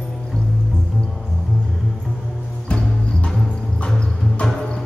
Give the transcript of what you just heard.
(no speech)